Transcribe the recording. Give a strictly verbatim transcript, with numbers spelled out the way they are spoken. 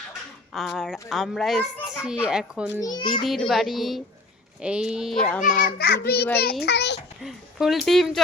আর আমরা এসছি এখন দিদির বাড়ি। এই আমার দিদির বাড়ি, ফুল টিম।